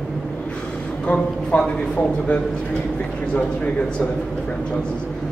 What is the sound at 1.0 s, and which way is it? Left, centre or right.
Speech, left.